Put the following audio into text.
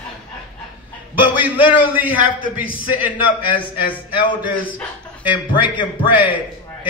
But we literally have to be sitting up as elders and breaking bread.